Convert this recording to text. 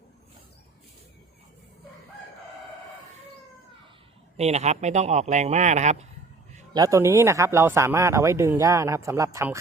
นี่นะครับไม่ต้องออกแรงมากนะครับ แล้วตัวนี้นะครับเราสามารถเอาไว้ดึงหญ้านะครับสำหรับทำ